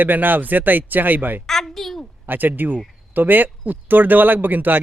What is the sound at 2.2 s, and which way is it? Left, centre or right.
Speech, right.